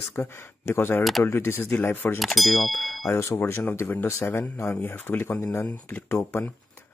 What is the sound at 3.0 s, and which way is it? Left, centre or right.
Speech, left.